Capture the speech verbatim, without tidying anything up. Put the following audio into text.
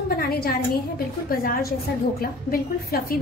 हम बनाने जा रहे हैं बिल्कुल बाजार जैसा ढोकला, बिल्कुल फ्लफी।